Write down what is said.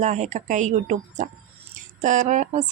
आहे का काय यूट्यूबचा. तर.